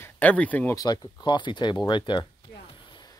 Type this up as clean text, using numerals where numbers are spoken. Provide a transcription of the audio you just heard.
Everything looks like a coffee table right there. Yeah.